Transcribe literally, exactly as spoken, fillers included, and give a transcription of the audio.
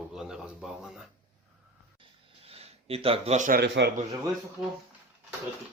Була не розбавлена. І так, два шари фарби вже висохло.